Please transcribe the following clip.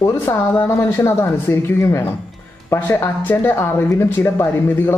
ഒരു സാധാരണ മനുഷ്യൻ അത് അനുസരിക്കുകയും വേണം. പക്ഷെ അച്ഛന്റെ അറിവിനും ചില പരിമിതികളൊക്കെ.